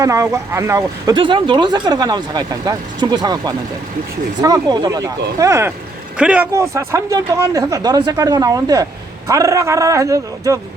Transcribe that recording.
나오고 안 나오고 어떤 사람 노란 색깔가 나온 사가 있다니까. 중국 사갖고 왔는데. 그렇지. 사갖고 오자마자. 모르니까. 예. 그래갖고 3개월 동안 노란 색깔이 나오는데 갈아라 갈아라 해서 저.